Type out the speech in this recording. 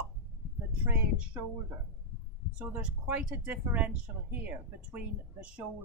The trail shoulder. So there's quite a differential here between the shoulder.